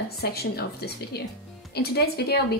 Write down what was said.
Section of this video. In today's video, I'll be